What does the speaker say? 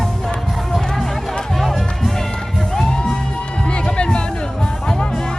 นี่เขาเป็นเบอร์หนึ่ง